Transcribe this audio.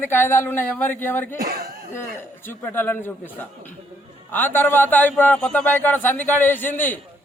కాగితాలు ఉన్నాయి, ఎవరికి ఎవరికి చూపెట్టాలని చూపిస్తా. ఆ తర్వాత ఇప్పుడు కొత్త బైకాడ సంధికాడ వేసింది.